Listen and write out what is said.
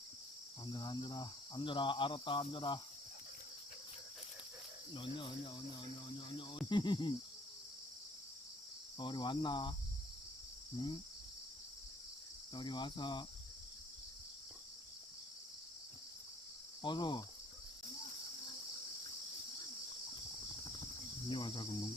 앉아라, 앉아라, 앉아라, 알았다, 앉아라. 언니, 언니, 언니, 언니, 언니, 언니, 언니. 어리 왔나? 응? 어리 와서. 어서. 니 와서 그.